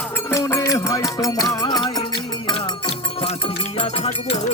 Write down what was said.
মনে হয় তোমায় নিয়া বাঁচিয়া থাকবো।